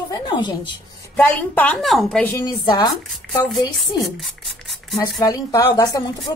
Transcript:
Não, gente. Pra limpar, não. Pra higienizar, talvez sim. Mas pra limpar, ó, gasta muito